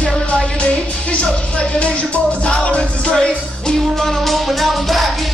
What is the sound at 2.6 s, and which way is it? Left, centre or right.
Music, left.